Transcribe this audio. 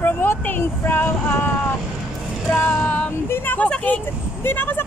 Promoting from Hindi na ako sa cooking. kitchen. Hindi na ako sa